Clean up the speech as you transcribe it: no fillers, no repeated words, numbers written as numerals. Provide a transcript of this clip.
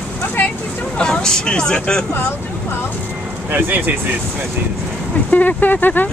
Okay, he's doing well. Oh, Jesus. Doing well, doing well. No, his name's Jesus. It's not Jesus.